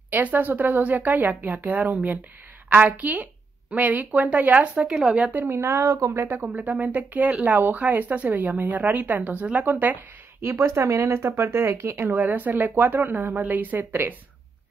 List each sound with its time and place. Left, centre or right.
0.1 s speech: right
5.6 s speech: right
6.2 s speech: right
10.4 s speech: right